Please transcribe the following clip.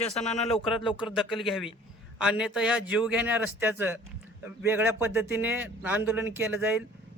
प्रशासनानं लवकरात लवकर दखल घ्यावी, अन्यथा ह्या जीवघेण्या रस्त्याचं वेगळ्या पद्धतीने आंदोलन केलं जाईल.